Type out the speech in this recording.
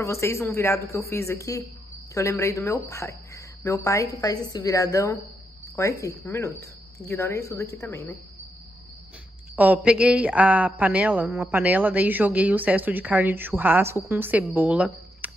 Pra vocês um virado que eu fiz aqui, que eu lembrei do meu pai. Meu pai que faz esse viradão. Olha aqui, um minuto. Ignorem tudo aqui também, né? Ó, peguei a panela, uma panela, daí joguei o cesto de carne de churrasco com cebola.